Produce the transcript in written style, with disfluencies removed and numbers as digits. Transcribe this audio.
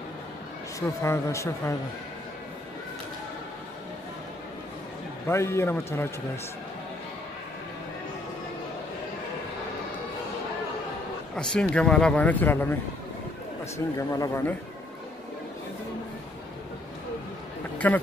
شوف هذا، شوف هذا. Baay'ee namatti tola jechuudha guys. Asiin gama alaa baanetti ilaalame. Asiin gama alaa baanee akkana.